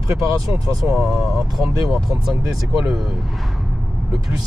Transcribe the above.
Préparation, de toute façon, un 30D ou un 35D, c'est quoi le plus?